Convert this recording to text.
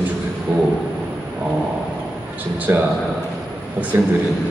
좋겠고, 진짜 학생들이.